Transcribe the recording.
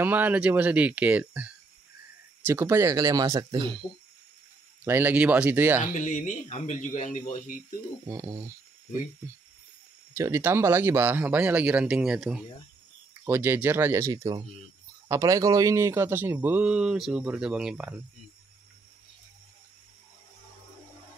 Mana cuma sedikit. Cukup aja kalian masak tuh. Cukup. Lain lagi di bawah situ ya. Ambil ini, ambil juga yang di bawah situ. Wih. Coba ditambah lagi, bah. Banyak lagi rantingnya tuh. Iya. Kau jejer aja situ. Apalagi kalau ini ke atas ini, subur tuh Bang Ipan.